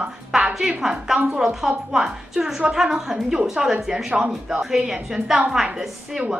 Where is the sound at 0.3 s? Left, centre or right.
Right.